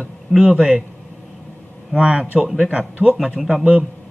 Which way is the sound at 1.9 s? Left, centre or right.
Centre.